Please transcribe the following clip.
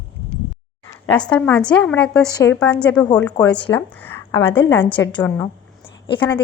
রাস্তার মাঝে আমরা একবার শের পাঞ্জাবে হোল্ড করেছিলাম আমাদের লাঞ্চের জন্য। এখানে।